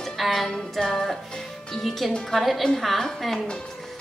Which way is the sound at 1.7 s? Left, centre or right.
Centre.